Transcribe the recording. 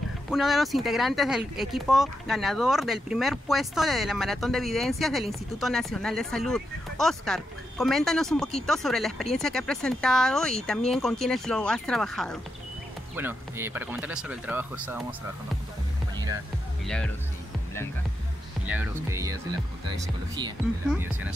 Uno de los integrantes del equipo ganador del primer puesto de la Maratón de Evidencias del Instituto Nacional de Salud. Oscar, coméntanos un poquito sobre la experiencia que ha presentado y también con quiénes lo has trabajado. Bueno, para comentarles sobre el trabajo, estábamos trabajando junto con mi compañera Milagros y con Blanca. Milagros, que ella es de la Facultad de Psicología de la Universidad.